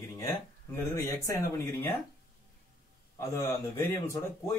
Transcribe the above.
இங்க இருக்கிற எக்ஸை என்ன பண்ணிக்கிறீங்க? அது அந்த வேரியபிள்ஸோட கோ.